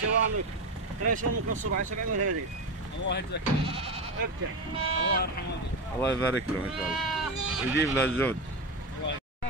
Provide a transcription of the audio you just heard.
سوامك ترى يسومك الصبح 730. الله يجزاك. ابتع. الله يرحمه. الله يبارك له ان شاء الله، يجيب له الزود.